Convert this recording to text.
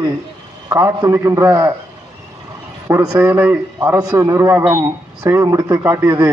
காத்து நிற்கின்ற ஒரு செயலை அரசு நிர்வாகம் செய்து முடித்து காட்டியது.